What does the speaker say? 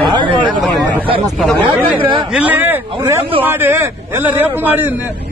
ಇಲ್ಲಿ ರೇಪ್ ಮಾಡಿ, ಎಲ್ಲ ರೇಪ್ ಮಾಡಿ.